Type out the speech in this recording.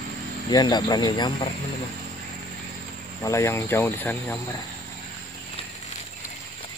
Dia tidak berani nyambar teman-teman. Malah yang jauh di sana nyambar.